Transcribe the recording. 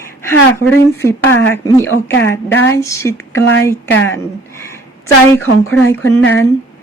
หากริมฝีปากมีโอกาสได้ชิดใกล้กัน ใจของใครคนนั้น